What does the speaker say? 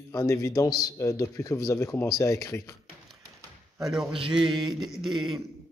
En évidence depuis que vous avez commencé à écrire? Alors j'ai des,